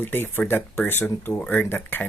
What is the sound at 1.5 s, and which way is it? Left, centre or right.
Speech, left.